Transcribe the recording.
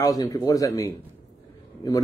Yom Kippur. What does that mean?